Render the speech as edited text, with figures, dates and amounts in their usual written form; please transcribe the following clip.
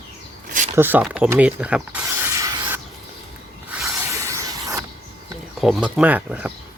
ทดสอบคมมีดนะครับ คมมากๆนะครับ